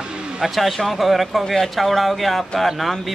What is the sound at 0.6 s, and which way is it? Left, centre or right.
A man's voice, centre.